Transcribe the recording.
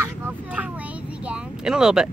Go feel the waves again. In a little bit.